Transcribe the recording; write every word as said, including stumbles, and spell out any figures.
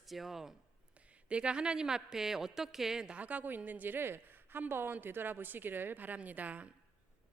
지요. 내가 하나님 앞에 어떻게 나아가고 있는지를 한번 되돌아보시기를 바랍니다.